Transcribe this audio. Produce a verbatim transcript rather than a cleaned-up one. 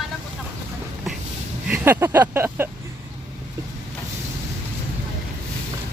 Malambot ako sa